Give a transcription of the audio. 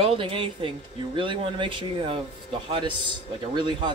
Welding anything, you really want to make sure you have the hottest, like a really hot